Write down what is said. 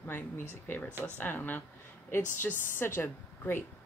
My music favorites list. I don't know. It's just such a great